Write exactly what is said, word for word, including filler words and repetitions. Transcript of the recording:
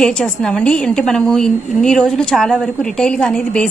Share చేస్తున్నామండి. అంటే మనము ఇన్- ఇన్ని రోజులు చాలా వరకు రిటైల్ గా అనేది బేస్.